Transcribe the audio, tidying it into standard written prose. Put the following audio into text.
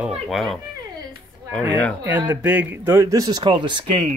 Oh, wow. Goodness. Wow. Oh, yeah. And the big, this is called a skein.